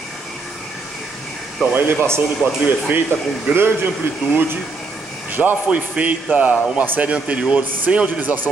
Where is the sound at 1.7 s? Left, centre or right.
Right.